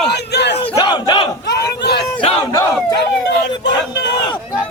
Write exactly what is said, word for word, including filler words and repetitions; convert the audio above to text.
Down, down, down, down.